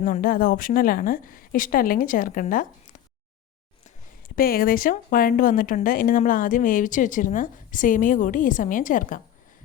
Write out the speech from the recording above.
അത് ഓപ്ഷണലാണ്, ഇഷ്ടമല്ലെങ്കിൽ ചേർക്കണ്ട. ഇപ്പോൾ ഏകദേശം വഴണ്ട് വന്നിട്ടുണ്ട്. ഇനി നമ്മൾ ആദ്യം വേവിച്ച് വെച്ചിരുന്ന സേമിയ കൂടി ഈ സമയം ചേർക്കാം.